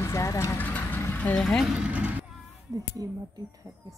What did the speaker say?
जा रहा है। देखिए माटी उठा के।